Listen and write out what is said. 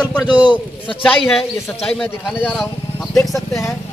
पर जो सच्चाई है, ये सच्चाई मैं दिखाने जा रहा हूँ। आप देख सकते हैं।